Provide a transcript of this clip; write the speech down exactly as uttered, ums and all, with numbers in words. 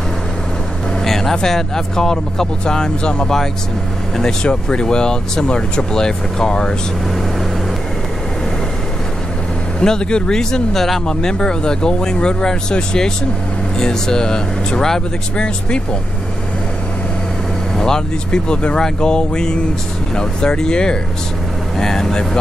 And I've had, I've called them a couple times on my bikes, and, and they show up pretty well. It's similar to triple A for the cars. Another good reason that I'm a member of the Goldwing Road Rider Association is uh, to ride with experienced people. A lot of these people have been riding Goldwings, you know, thirty years, and they've gone